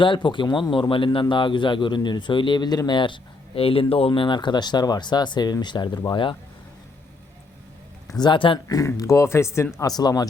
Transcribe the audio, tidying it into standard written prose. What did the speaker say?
Güzel Pokemon, normalinden daha güzel göründüğünü söyleyebilirim. Eğer elinde olmayan arkadaşlar varsa sevinmişlerdir bayağı. Zaten GoFest'in asıl amacı